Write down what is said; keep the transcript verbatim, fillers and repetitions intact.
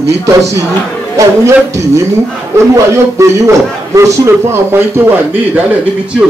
Ní tọ́ sí yín, ọ̀run yóò dì yín mú, Olúwa yóò gbé yín wọ̀. Mo súre fún àwọn ọmọ yín tó wà ní ìdálẹ̀ níbi tí ò.